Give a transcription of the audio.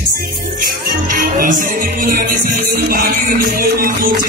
Sa inyo po natin sa likod ng bahagi, nandun po yung mga coaches.